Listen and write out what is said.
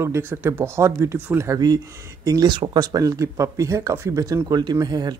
लोग देख सकते हैं बहुत beautiful heavy English cocker spaniel की पपी है, काफ़ी बेहतरीन क्वालिटी में है।